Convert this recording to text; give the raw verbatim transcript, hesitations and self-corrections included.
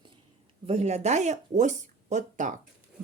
Виглядає ось отак.